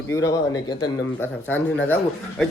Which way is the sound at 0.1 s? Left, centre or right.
Centre.